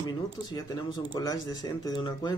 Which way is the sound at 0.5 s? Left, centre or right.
Centre.